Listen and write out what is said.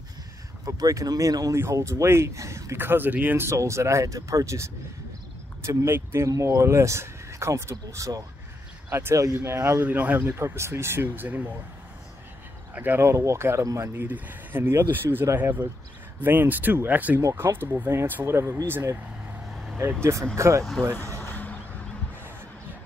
But breaking them in only holds weight because of the insoles that I had to purchase to make them more or less comfortable. So I tell you, man, I really don't have any purpose for these shoes anymore. I got all the walk out of them I needed. And the other shoes that I have are Vans too. Actually more comfortable Vans for whatever reason, at a different cut, but.